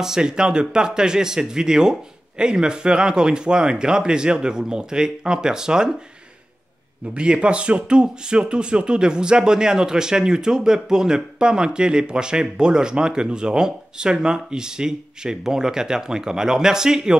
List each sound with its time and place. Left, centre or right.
0.0 s speech: centre
7.2 s speech: right